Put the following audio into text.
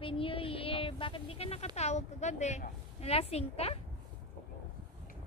Happy New Year! Bakit di ka nakatawag kagabi? Nalasing ka?